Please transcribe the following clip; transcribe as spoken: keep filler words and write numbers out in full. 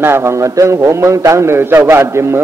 หน้าของเติ้งหัวเมืองตั้งเหนือเจ้าว่าเตรียมเมือง。